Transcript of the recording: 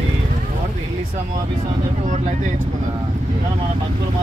ఓట్లు ఇల్లు ఇస్తాము అవి ఇస్తాము అని చెప్పి ఓట్లు అయితే వేయించుకున్నారు. కానీ మన బతుకులు.